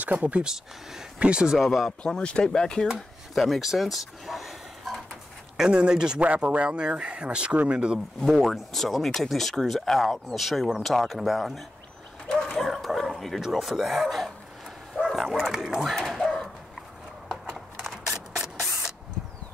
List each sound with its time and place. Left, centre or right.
0.0 s speech: right
0.4 s speech: centre
1.6 s speech: centre
1.9 s speech: centre
2.9 s speech: centre
5.6 s speech: centre
8.2 s speech: centre
12.5 s bow-wow: centre
13.4 s speech: centre
14.0 s speech: centre
15.0 s a sound: centre
15.5 s speech: centre
15.9 s dog: centre
17.3 s a sound: centre